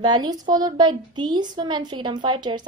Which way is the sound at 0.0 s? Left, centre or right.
Centre.